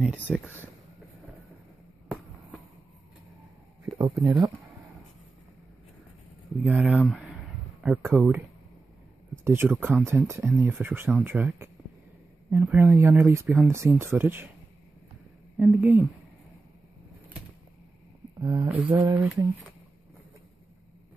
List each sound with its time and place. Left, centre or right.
0.3 s speech: centre
3.8 s speech: centre
6.6 s speech: centre
15.5 s a woman's voice: centre
18.4 s speech: centre